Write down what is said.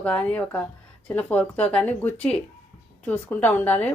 కానీ ఒక చిన్న ఫోర్క్తో కానీ గుచ్చి చూసుకుంటూ ఉండాలి.